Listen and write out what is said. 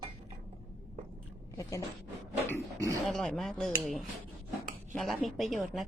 ก็จะ อร่อยมากเลย มะระมีประโยชน์นะ